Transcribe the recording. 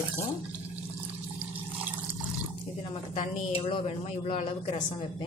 இருக்கும். இது நமக்கு தண்ணி எவ்வளோ வேணுமோ இவ்வளோ அளவுக்கு ரசம் வைப்பேன்.